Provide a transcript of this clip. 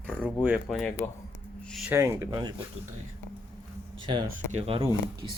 Próbuję po niego sięgnąć, bo tutaj ciężkie warunki.